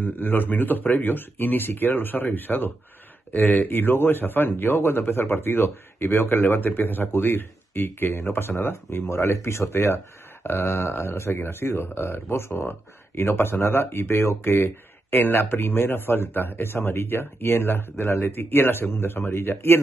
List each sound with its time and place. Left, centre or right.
0.0 s a man's voice: left
15.1 s a man's voice: left